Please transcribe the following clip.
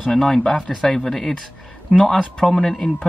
2009, but I have to say that it's not as prominent in